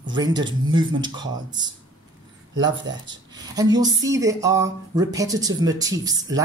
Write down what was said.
Rendered movement cards. Love that. And you'll see there are repetitive motifs.